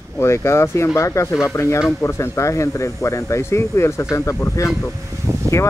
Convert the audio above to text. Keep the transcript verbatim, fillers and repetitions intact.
O de cada cien vacas se va a preñar un porcentaje entre el cuarenta y cinco y el sesenta por ciento. ¿Qué va